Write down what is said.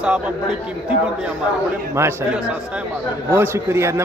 साहब, आप बड़े कीमती बंदे हैं हमारे, बड़े माशाअल्लाह। असासा है हमारे। बहुत शुक्रिया।